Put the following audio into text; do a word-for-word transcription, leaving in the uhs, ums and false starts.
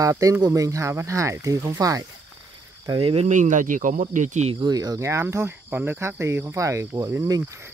À, tên của mình Hà Văn Hải thì không phải. Tại vì bên mình là chỉ có một địa chỉ gửi ở Nghệ An thôi, còn nơi khác thì không phải của bên mình.